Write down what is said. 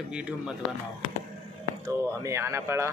Video मत बनाओ, तो हमें आना पड़ा।